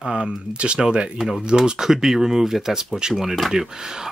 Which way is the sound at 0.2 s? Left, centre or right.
Right.